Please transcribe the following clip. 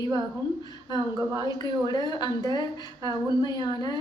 தெளிவாகும். உங்கள் வாழ்க்கையோட அந்த உண்மையான.